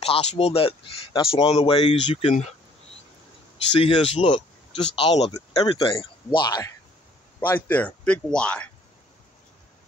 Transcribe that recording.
Possible that that's one of the ways you can see his look. Just all of it, everything. Y. Right there, big Y.